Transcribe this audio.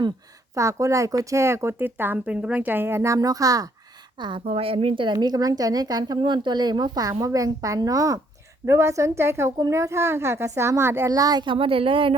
ฝากกดไลค์กดแชร์กดติดตามเป็นกำลังใจให้แอนนำเนาะค่ะ เพราะว่าแอดมินจะได้มีกำลังใจในการคำนวณตัวเลขมาฝากมาแบ่งปันเนาะหรือว่าสนใจเข้ากลุ่มแนวทางค่ะ ก็สามารถ add ไลน์เข้ามาได้เลยเนาะ